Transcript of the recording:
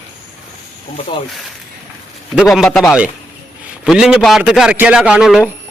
ഇത് കൊമ്പത്തെ ബാവേ. പുല്ലിഞ്ഞ് പാടത്തേക്ക് ഇറക്കിയാലാ കാണുള്ളൂ.